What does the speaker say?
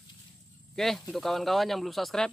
Oke, untuk kawan-kawan yang belum subscribe,